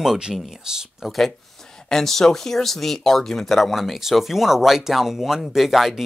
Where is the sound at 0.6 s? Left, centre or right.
Centre.